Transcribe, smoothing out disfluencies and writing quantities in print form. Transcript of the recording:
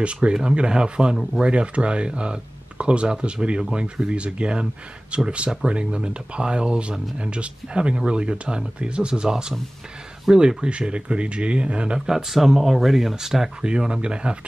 Just great. I'm going to have fun right after I close out this video going through these again, sort of separating them into piles and just having a really good time with these. This is awesome. Really appreciate it, Goodie G. And I've got some already in a stack for you, and I'm going to have